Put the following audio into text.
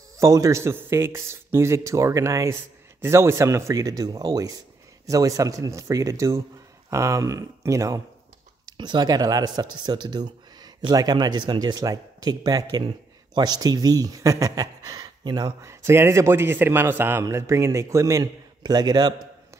Folders to fix, music to organize. There's always something for you to do. Always. There's always something for you to do. You know, so I got a lot of stuff to still to do. It's like I'm not just gonna just like kick back and watch TV, you know. So yeah, this is your boy DJ Hermanos. Let's bring in the equipment, plug it up.